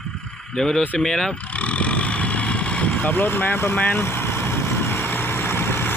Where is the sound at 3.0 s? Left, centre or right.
Left.